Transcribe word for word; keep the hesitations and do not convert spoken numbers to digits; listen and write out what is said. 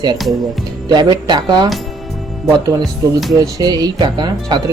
Share করব। ট্যাবের টাকা বর্তমানে স্থগিত রয়েছে। এই টাকা ছাত্র।